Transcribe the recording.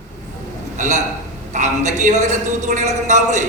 അല്ല, തന്തയ്ക്ക് ഈ വക തൂത്തുപണികളൊക്കെ ഉണ്ടാവുമ്പോഴേ.